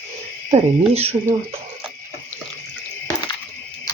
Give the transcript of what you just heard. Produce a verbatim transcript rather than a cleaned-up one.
Перемішую.